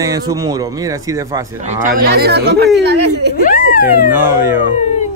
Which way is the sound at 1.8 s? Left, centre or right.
Right.